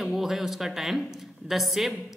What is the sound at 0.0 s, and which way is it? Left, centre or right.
Speech, centre.